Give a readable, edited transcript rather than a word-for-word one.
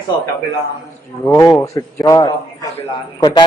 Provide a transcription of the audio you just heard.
สอบจับเวลา โอ้สุดยอด จับเวลา กดดัน